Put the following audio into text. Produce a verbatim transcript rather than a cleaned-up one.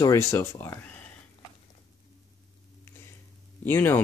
Story so far. You know.